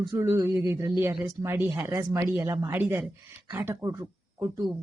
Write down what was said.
ಸುಳ್ಳು ಈಗ ಇದರಲ್ಲಿ ಅರೆಸ್ಟ್ ಮಾಡಿ, ಹ್ಯಾರಾಸ್ ಮಾಡಿ ಎಲ್ಲ ಮಾಡಿದ್ದಾರೆ. ಕಾಟ ಕೊಟ್ಟರು ಕೊಟ್ಟು.